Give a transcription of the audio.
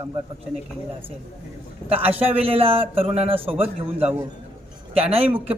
कामगार पक्षाने केलेला असेल, तर अशा वेळेला तरुणांना सोबत घेऊन जावं, त्यांनाही मुख्य.